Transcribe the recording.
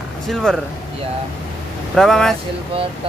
Silver. Iya. Berapa, Mas? Silver.